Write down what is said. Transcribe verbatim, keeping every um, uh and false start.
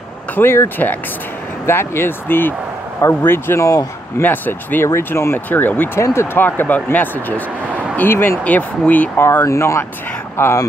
Clear text, that is the original message, the original material. We tend to talk about messages even if we are not um,